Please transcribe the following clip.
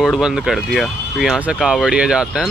Road बंद कर दिया, तो यहाँ से कांवड़िया जाते हैं।